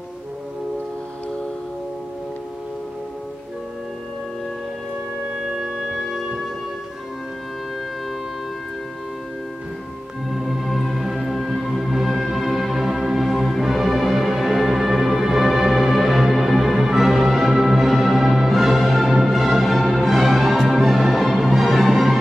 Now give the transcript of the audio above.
(no speech)